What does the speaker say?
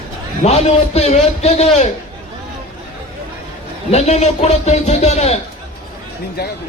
ನಾನಿವತ್ತು ಈ ವೇದಿಕೆಗೆ ನಿನ್ನೆನೂ ಕೂಡ ತಿಳಿಸಿದ್ದೇನೆ.